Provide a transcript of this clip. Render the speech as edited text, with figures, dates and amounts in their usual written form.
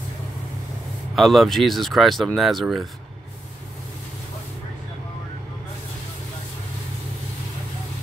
I love Jesus Christ of Nazareth.